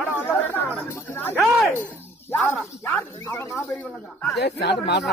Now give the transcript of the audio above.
ஏய், யார் யார் அவன்? நான் பெரியவன். ஏய், சார்.